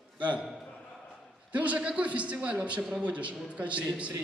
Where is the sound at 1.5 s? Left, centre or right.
Right.